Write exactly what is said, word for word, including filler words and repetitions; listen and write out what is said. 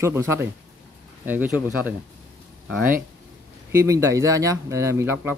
Chốt bằng sắt này. Đây, cái chốt bằng sắt này này. Đấy. Khi mình đẩy ra nhá, đây là mình lóc lóc.